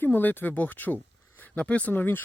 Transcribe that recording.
Які молитви Бог чув? Написано в іншому.